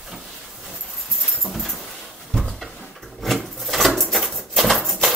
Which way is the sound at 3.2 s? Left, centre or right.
Centre.